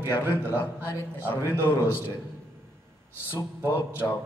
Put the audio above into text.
ಅರವಿಂದ್ ಅಲ್ಲ, ಅರವಿಂದ್ ಅವರು ಅಷ್ಟೇ ಸೂಪರ್ ಜಾಬ್.